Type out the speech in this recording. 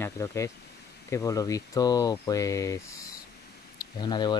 Creo que es, que por lo visto pues es una devoradora.